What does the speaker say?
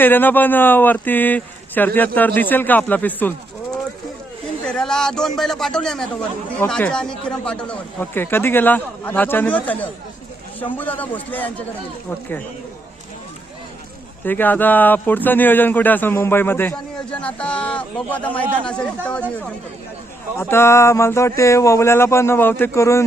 फेऱ्यांना पण वरती शर्यत तर दिसेल का आपला पिस्तूल? हो, तीन फेऱ्याला दोन बैल पाठवले आम्ही आता वरती. नाचा आणि किरण पाठवलं वरती. ओके, कधी गेला? नाचाने? आता 2 दिवस झालं. शंभूदादा भोसले यांच्याकडे गेले. ओके, ठीक आहे. आता पुढचं नियोजन कुठे असेल मुंबईमध्ये? पुढचं नियोजन आता बघू, आता मैदान असेल तिथं नियोजन करू. आता मला तर वाटते ववल्याला पण बहुतेक करून.